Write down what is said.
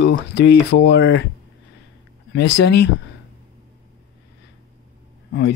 3, 4. Miss any? Oh, we